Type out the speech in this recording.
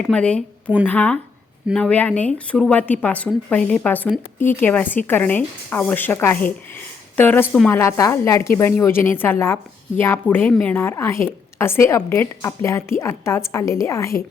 मध्ये पुन्हा नव्याने सुरुवातीपासून, पहिलेपासून eKYC करणे आवश्यक आहे, तरच तुम्हाला आता लाडकी बहीण योजनेचा लाभ यापुढे मिळणार आहे, असे अपडेट आपल्या हाती आत्ताच आलेले आहे.